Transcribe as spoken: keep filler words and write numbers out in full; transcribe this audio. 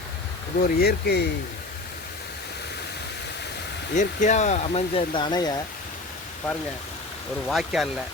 இது ஒரு இயற்கை இயற்கையாக அமைஞ்ச இந்த அணையை பாருங்கள். ஒரு வாய்க்காலில்.